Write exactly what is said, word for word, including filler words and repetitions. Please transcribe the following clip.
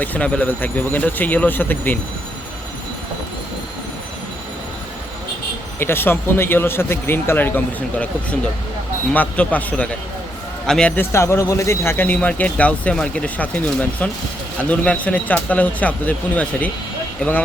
Collection available থাকবে। এবং এটা হচ্ছে ইয়েলোর সাথে গ্রিন, এটা সম্পূর্ণ ইয়েলোর সাথে গ্রিন কালারের কম্বিনেশন করা, খুব সুন্দর, মাত্র পাঁচশো টাকায়। আমি অ্যাড্রেসটা আবারও বলে দিই, ঢাকা নিউ মার্কেট, গাউসিয়া মার্কেটের সাথে নূর ম্যানশন। আর নূর ম্যানশনের চারতলা হচ্ছে আপনাদের পূর্ণিমা শাড়ি। এবং।